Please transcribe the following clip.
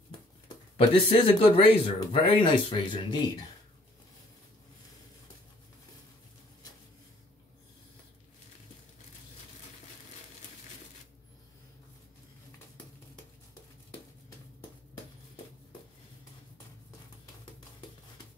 But this is a good razor, a very nice razor indeed.